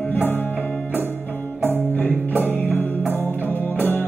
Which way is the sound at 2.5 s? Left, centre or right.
Left.